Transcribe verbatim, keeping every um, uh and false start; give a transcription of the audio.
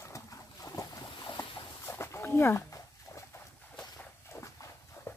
Iya.